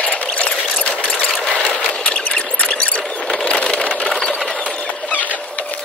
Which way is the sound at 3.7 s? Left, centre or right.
Left.